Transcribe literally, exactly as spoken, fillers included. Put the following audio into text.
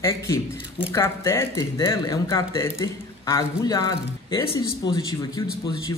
É que o catéter dela é um catéter agulhado. Esse dispositivo aqui, o dispositivo